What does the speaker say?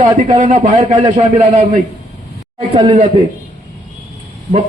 अधिकाऱ्यांना बाहेर काढल्याशिवाय आम्ही राहणार नाही. चालली जाते मग.